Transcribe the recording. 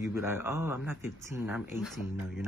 You be like, oh, I'm not 15, I'm 18. No, you're not.